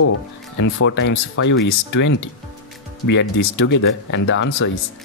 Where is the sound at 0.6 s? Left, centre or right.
Left.